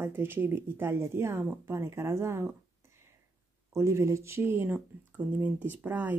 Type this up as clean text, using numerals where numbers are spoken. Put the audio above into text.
Altri cibi, Italia ti amo, pane carasau, olive leccino, condimenti spray,